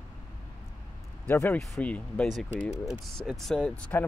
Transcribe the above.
They're very free, basically. It's kind of